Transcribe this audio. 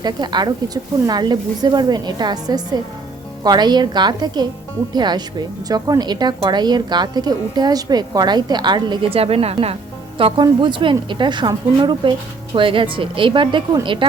এটাকে আরও কিছুক্ষণ নাড়লে বুঝতে পারবেন এটা আস্তে আস্তে কড়াইয়ের গা থেকে উঠে আসবে। যখন এটা কড়াইয়ের গা থেকে উঠে আসবে, কড়াইতে আর লেগে যাবে না, তখন বুঝবেন এটা সম্পূর্ণরূপে হয়ে গেছে। এইবার দেখুন এটা।